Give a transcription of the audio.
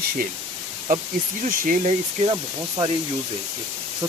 Shell. अब इसकी जो शेल है इसके ना बहुत सारे यूज़ है इसके।